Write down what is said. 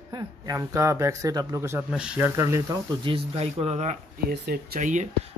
हाँ, एम का back side आप लोगों के साथ मैं शेयर कर लेता हूँ। तो जिस भाई को दादा ये सेट चाहिए।